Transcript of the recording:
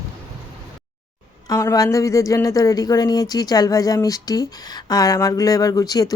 আমার বান্ধবীদের জন্য তো রেডি করে নিয়েছি চাল ভাজা, মিষ্টি, আর আমারগুলো এবার গুছিয়ে।